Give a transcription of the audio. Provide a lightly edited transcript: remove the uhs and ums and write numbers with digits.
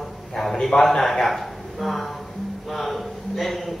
ครับวันนี้บอสมากับ มาเล่น